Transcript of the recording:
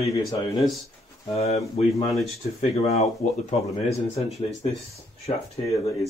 Previous owners, we've managed to figure out what the problem is, and essentially it's this shaft here that is